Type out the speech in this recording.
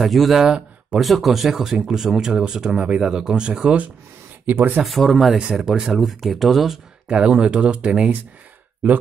Ayuda, por esos consejos, incluso muchos de vosotros me habéis dado consejos, y por esa forma de ser, por esa luz que todos, cada uno de todos tenéis los